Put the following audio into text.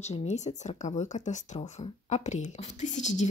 Же месяц роковой катастрофы – апрель. В